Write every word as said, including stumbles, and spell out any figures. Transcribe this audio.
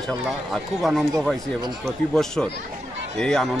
ইনশাল্লাহ। আর খুব আনন্দ পাইছি এবং প্রতি বছর এই আনন্দ।